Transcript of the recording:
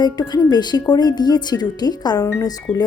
একটুখানি বেশি করেই দিয়েছি রুটি, কারণ স্কুলে।